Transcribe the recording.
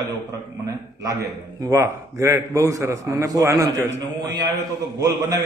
જેવો ફરક મને લાગે છે. વાહ, ગ્રેટ, બહુ સરસ, મને બહુ આનંદ થયો છે. અને હું અહીંયા આવ્યો તો ગોલ બનાવી.